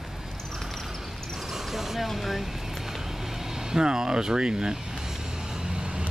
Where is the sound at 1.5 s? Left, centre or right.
Centre.